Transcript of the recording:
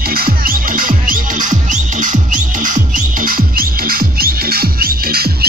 (no speech)